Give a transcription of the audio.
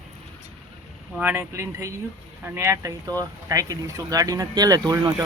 વાણે clean થઈ ગયું અને આ તો ઢાંકી દઈશું ગાડીને, તેલે ધૂળનો.